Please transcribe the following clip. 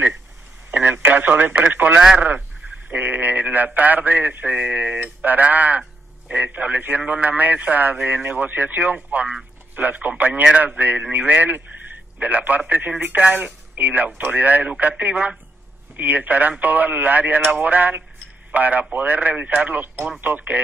En el caso de preescolar, en la tarde se estará estableciendo una mesa de negociación con las compañeras del nivel de la parte sindical y la autoridad educativa, y estarán toda el área laboral para poder revisar los puntos que